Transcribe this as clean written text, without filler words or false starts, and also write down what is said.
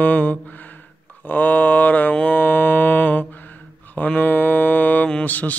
کارمو خانم.